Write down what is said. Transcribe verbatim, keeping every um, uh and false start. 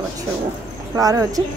ଅଛି ସବୁ ଫ୍ଲାୱାର ଅଛି।